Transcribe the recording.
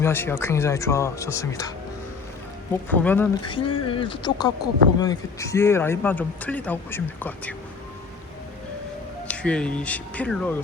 하시기가 굉장히 좋아졌습니다. 뭐 보면은 휠도 똑같고 보면 이렇게 뒤에 라인만 좀 틀리다고 보시면 될 것 같아요. 뒤에 이 C필러.